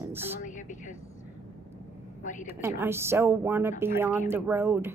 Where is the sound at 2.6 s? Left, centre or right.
Centre.